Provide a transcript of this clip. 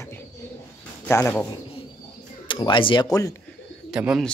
تعالى يا بابا، هو عايز ياكل. تمام.